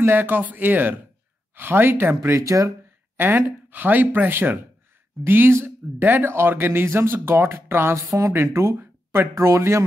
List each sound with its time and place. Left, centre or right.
0.0 s speech: right
2.4 s speech: right
3.2 s speech: right
8.7 s a sound: right
9.3 s speech: right